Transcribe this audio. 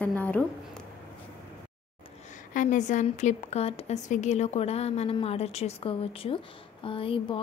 అన్నారు. Amazon, Flipkart, స్విగ్గీలో కూడా మనం ఆర్డర్ చేసుకోవచ్చు. ఈ బాక్స్.